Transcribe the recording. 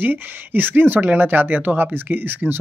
Screenshot लेना चाहते हैं तो आप इसकी स्क्रीनशॉट।